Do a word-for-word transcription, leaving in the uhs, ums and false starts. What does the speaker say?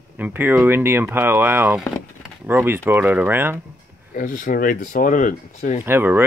Imperial Indian Pale Ale. Robbie's brought it around. I was just going to read the side of it. See. Have a read.